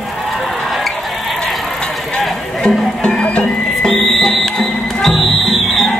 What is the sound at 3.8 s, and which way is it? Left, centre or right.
Music, centre.